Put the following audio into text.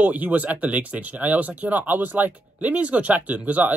He was at the leg extension, and I was like, you know, I was like, let me just go chat to him, because